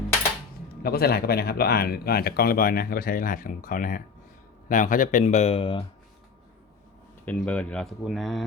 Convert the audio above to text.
เราก็ใส่รหัสเข้าไปนะครับ เราอ่านจากกล้องเรียบร้อยนะเราก็ใช้รหัสของเขานะฮะ รหัสของเขาจะเป็นเบอร์ เดี๋ยวเราสักครู่นะ